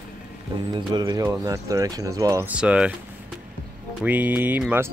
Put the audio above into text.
And there's a bit of a hill in that direction as well. So we must